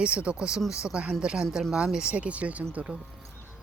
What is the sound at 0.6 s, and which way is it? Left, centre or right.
Speech, left.